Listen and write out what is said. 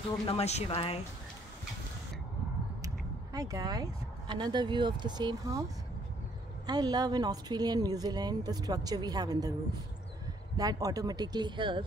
Om Namah Shivaya. Hi guys, another view of the same house. I love in Australia and New Zealand the structure we have in the roof. That automatically helps.